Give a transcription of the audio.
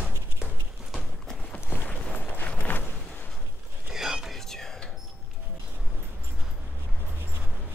Ja pierdzielę.